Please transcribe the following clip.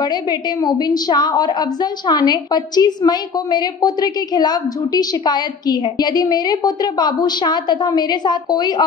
बड़े बेटे मोबिन शाह और अफजल शाह ने 25 मई को मेरे पुत्र के खिलाफ झूठी शिकायत की है। यदि मेरे पुत्र बाबू शाह तथा मेरे साथ कोई